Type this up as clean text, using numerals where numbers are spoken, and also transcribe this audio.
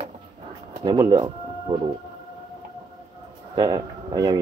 Lấy một lượng vừa đủ. Đây, anh em.